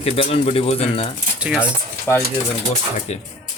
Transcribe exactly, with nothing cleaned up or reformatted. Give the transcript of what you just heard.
Balloon body বোঝেন না, ঠিক আছে। পাশ দিয়ে যেন গোশ থাকে।